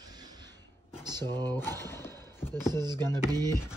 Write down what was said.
So this is gonna be